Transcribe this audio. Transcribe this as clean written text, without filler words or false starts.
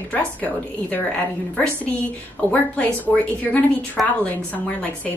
Dress code, either at a university, a workplace, or if you're going to be traveling somewhere like, say,